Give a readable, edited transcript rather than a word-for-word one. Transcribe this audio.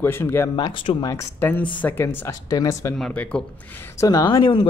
ಕ್ವೆಶನ್ಗೆ max to max 10 seconds ಅಷ್ಟೇ spend ಮಾಡಬೇಕು. So ನಾನು ಒಂದು.